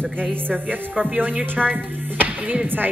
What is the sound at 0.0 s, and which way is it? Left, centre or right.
Speech, right.